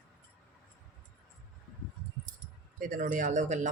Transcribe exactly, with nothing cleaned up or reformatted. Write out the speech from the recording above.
இதனுடைய அளவுகள்லாம்.